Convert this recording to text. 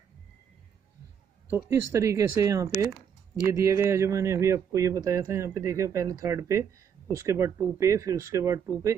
तो इस तरीके से यहाँ पे ये दिए गए हैं जो मैंने अभी आपको ये बताया था। यहाँ पे देखिए पहले थर्ड पे, उसके बाद 2 पे, फिर उसके बाद 2 पे।